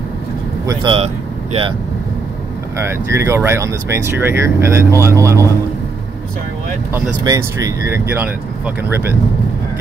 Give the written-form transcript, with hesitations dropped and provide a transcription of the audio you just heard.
With, yeah. Alright, you're gonna go right on this main street right here, and then, hold on, hold on, hold on, hold on. Sorry, what? On this main street, you're gonna get on it and fucking rip it.